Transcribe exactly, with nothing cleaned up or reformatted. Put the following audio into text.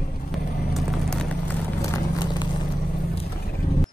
(no speech)